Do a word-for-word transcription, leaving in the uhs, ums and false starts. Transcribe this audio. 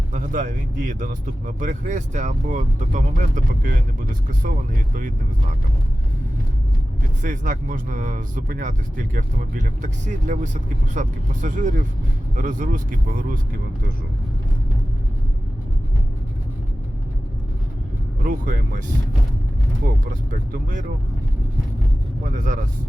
Нагадаю, він діє до наступного перехрестя або до того моменту, поки він не буде скасований відповідним знаком. Під цей знак можна зупинятись тільки автомобілем таксі для висадки, посадки пасажирів, розгрузки, погрузки вантажу. Рухаємось по проспекту Миру. У мене зараз